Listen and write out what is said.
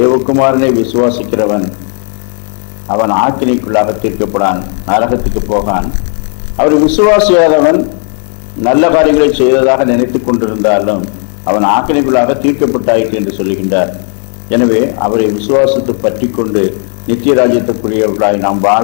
தேவகுமாரனை விசுவாசிக்கிறவன் அவன் ஆக்கினைக்குள்ளாக தீர்க்கப்படான், நரகத்துக்கு போகான். அவர் விசுவாசியாதவன் நல்ல காரியங்களை செய்ததாக நினைத்துக் கொண்டிருந்தாலும் அவன் ஆக்கினைக்குள்ளாக தீர்க்கப்பட்டாயிற்று என்று சொல்லுகின்றார். எனவே அவரை விசுவாசத்தை பற்றி கொண்டு நித்திய ராஜ்யத்துக்குரியவர்களாய் நாம் வாழ.